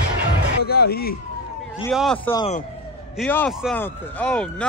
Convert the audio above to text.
Look out, he on some. He on something. Oh no.